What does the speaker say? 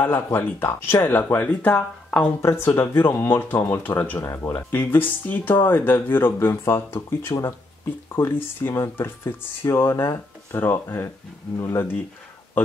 La qualità. C'è la qualità a un prezzo davvero molto molto ragionevole. Il vestito è davvero ben fatto, qui c'è una piccolissima imperfezione, però è nulla di